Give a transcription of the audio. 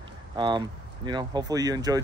You know, hopefully you enjoyed.